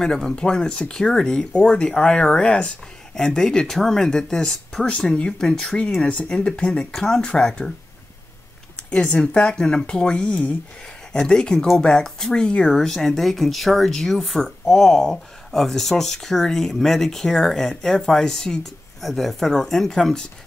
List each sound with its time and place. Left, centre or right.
0.0 s speech: centre
9.1 s speech: centre